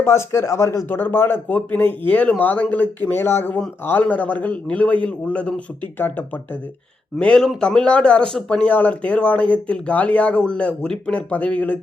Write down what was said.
பாஸ்கர் அவர்கள் தொடர்பான கோப்பினை 7 மாதங்களுக்கு மேலாகவும் ஆளுநர் அவர்கள் நிலுவையில் உள்ளதும் சுட்டிக்காட்டப்பட்டது. மேலும் தமிழ்நாடு அரசு பணியாளர் தேர்வாணையத்தில் காலியாக உள்ள உறுப்பினர் பதவிகளுக்கு.